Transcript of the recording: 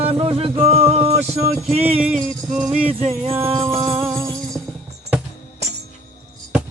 মানুষ গো সখী তুমি যে আমার।